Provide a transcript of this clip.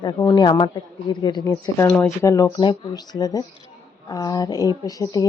দেখো উনি আমারটা টিকিট কেটে নিচ্ছে, কারণ ওই জায়গায় লোক নেই পুরুষ ছেলেদের। আর এই পাশের দিকে।